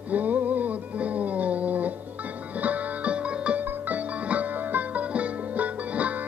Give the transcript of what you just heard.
Σκότω.